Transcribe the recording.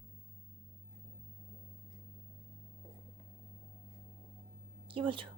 কি বলছো?